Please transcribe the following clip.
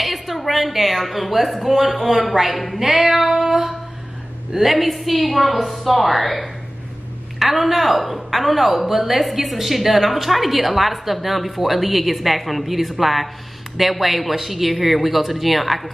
It's the rundown on what's going on right now. Let me see where I'm gonna start. I don't know, but let's get some shit done. I'm gonna try to get a lot of stuff done before Aaliyah gets back from the beauty supply. That way, when she get here and we go to the gym, I can